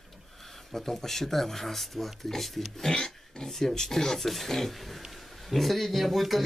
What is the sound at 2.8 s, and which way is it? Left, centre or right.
Speech, left.